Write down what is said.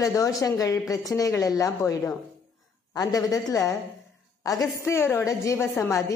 தோஷங்கள் பிரச்சனைகள் எல்லாம் போயிடும். அந்த விதத்துல அகஸ்தியரோட ஜீவசமாதி.